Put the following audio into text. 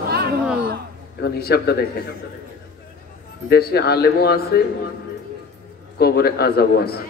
এখন হিসাবটা দেখেন, দেশে আলেমও আছে, কবরে আযাবও আছে।